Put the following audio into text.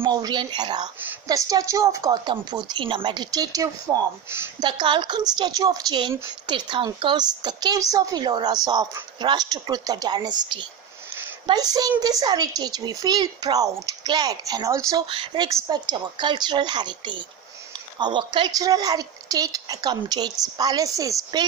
Mauryan era, the statue of Gautam Buddha in a meditative form, the Kalkhan statue of Jain Tirthankars, the caves of Ellora of Rashtrakuta dynasty. By seeing this heritage, we feel proud, glad, and also respect our cultural heritage. Our cultural heritage accommodates palaces built